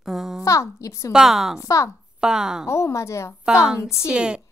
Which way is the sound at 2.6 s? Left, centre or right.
Left.